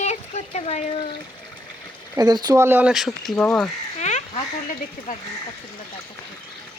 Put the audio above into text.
করতে পারো। এদের চোয়ালে অনেক শক্তি বাবা। হ্যাঁ, হা করলে দেখতে পারবেন কতগুলো দাঁত আছে।